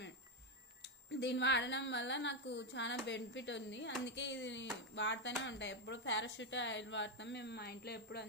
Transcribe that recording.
దీన్ని వాడడం వల్ల నాకు చాలా బెనిఫిట్ ఉంది. అందుకే ఇది వాడుతూనే ఉంటాయి ఎప్పుడు. పారాషూట్ ఆయిల్ వాడతాం మేము మా ఇంట్లో ఎప్పుడు.